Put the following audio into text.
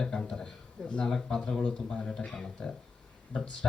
ಕಾಣ್ತಾರೆ. ನಾಲ್ಕು ಪಾತ್ರಗಳು ತುಂಬ ಹೈಲೈಟಾಗಿ ಕಾಣುತ್ತೆ, ಬಟ್.